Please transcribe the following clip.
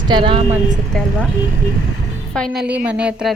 ಆರಾಮ್ ಅನಿಸುತ್ತೆ ಅಲ್ವಾ? ಫೈನಲಿ ಮನೆ ಹತ್ರ.